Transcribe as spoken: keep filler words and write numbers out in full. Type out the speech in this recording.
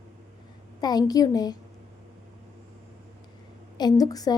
Thank యూనే. ఎందుకు sir?